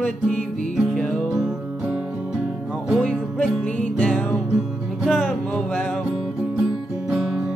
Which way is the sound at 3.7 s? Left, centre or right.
Left.